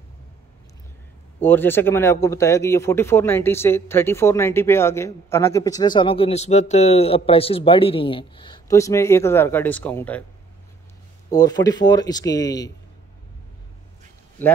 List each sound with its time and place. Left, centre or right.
1.4 s speech: centre
11.2 s speech: centre